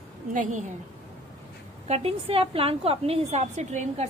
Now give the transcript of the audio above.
नहीं है। कटिंग से आप प्लांट को अपने हिसाब से ट्रेन कर।